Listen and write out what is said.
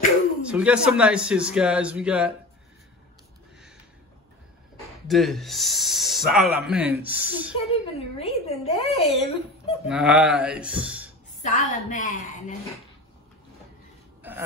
So we got some nice hits, guys. We got the Salamence. You can't even read the name. Nice. Salaman.